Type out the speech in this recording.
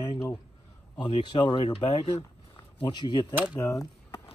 Angle on the Xcellerator bagger. Once you get that done,